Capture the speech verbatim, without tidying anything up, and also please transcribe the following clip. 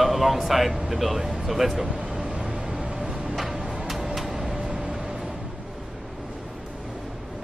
Alongside the building. So let's go.